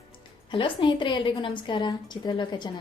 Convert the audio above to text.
Hello ಸ್ನೇಹಿತರೆ, ಎಲ್ರಿಗೂ ನಮಸ್ಕಾರ. ಚಿತ್ರಲೋಕ ಚಾನಲ್.